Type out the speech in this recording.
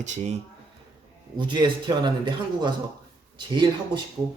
그치? 우주에서 태어났는데 한국 와서 제일 하고 싶고.